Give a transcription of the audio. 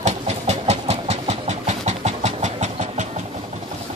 (no speech)